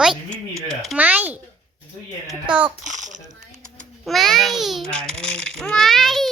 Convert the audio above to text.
เฮ้ย ไม่มีเลยเหรอ ไม่ ในตู้เย็นนะ ตก ไม่ นาย ไม่